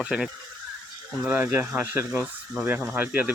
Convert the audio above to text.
বসাই। বন্ধুরা, এই যে হাঁসের গোস ভাবে এখন হাঁস দিয়ে।